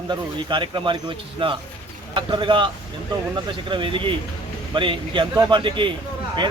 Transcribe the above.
అందరూ ఈ కార్యక్రమానికి వచ్చిన డాక్టర్గా ఎంతో ఉన్నత శిఖరం ఎదిగి మరి ఇంకెంతో మందికి పేద.